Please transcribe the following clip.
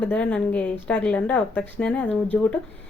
ನನಗೆ ಇಷ್ಟ ಆಗಲಿಲ್ಲ ಅಂದರೆ ಅವಾಗ ತಕ್ಷಣವೇ ಅದನ್ನು ಉಜ್ಜಿಬಿಟ್ಟು.